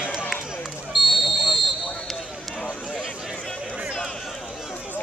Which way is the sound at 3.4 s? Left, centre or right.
Centre.